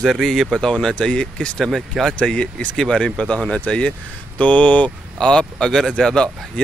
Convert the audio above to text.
रही है ये पता होना चाहिए, किस समय क्या चाहिए इसके बारे में पता होना चाहिए। तो आप अगर ज़्यादा ये।